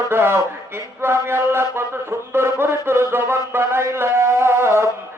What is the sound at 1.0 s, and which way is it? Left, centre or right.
Music, right.